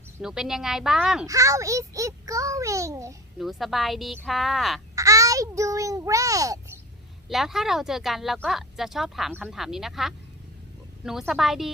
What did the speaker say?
หนูเป็นยังไงบ้าง How is it going? หนูสบายดีค่ะ I doing great. แล้วถ้าเราเจอกันเราก็จะชอบถามคำถามนี้นะคะ หนูสบายดี